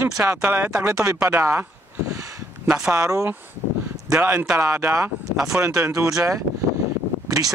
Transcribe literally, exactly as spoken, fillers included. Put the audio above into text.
Přátelé, takhle to vypadá na fáru de la Entelada na Fuerteventuře, když se